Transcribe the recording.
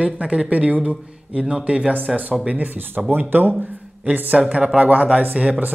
Naquele período e não teve acesso ao benefício, tá bom? Então, eles disseram que era para aguardar esse reprocessamento.